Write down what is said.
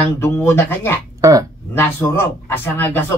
Nangdungona kaniak. Nasurok a 100